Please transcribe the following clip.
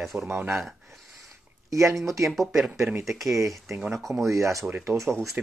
Deformado nada. Y al mismo tiempo permite que tenga una comodidad, sobre todo su ajuste.